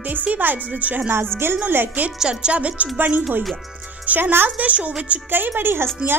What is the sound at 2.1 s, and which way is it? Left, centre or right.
Speech, centre.